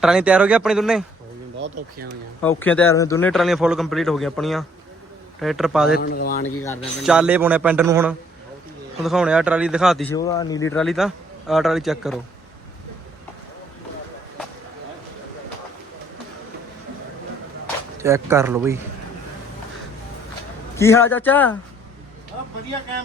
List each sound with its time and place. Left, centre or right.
0.0 s a man's voice: centre
1.5 s speech: right
2.4 s a man's voice: centre
6.0 s speech: left
6.7 s a man's voice: centre
18.0 s speech: centre
20.7 s a man's voice: centre